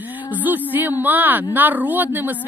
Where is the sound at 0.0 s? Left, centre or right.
Right.